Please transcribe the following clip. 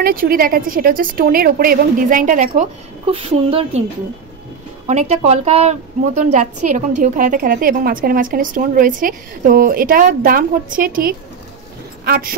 চুড়ি দেখাচ্ছে সেটা হচ্ছে স্টোনের ওপরে, এবং ডিজাইনটা দেখো খুব সুন্দর, কিন্তু অনেকটা কলকা মতন যাচ্ছে এরকম ঢেউ খেলাতে খেলাতে, এবং মাঝখানে মাঝখানে স্টোন রয়েছে। তো এটা দাম হচ্ছে ঠিক 800।